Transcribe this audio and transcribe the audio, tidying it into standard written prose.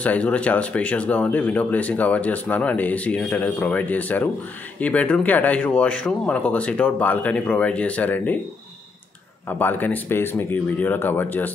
Size కూడా చాలా స్పేషియస్గా ఉంది. Window placing cover చేస్తున్నాను and AC unit అనేది ప్రొవైడ్ చేశారు. ఈ బెడ్రూమ్కి అటాచ్డ్ వాష్రూమ్, మనకు ఒక sit-out balcony provide చేశారండి. ఆ బాల్కనీ స్పేస్ మీకు ఈ వీడియోలో కవర్ చేస్తున్నాను.